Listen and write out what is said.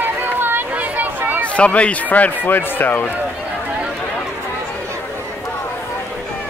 Somebody's Fred Flintstone.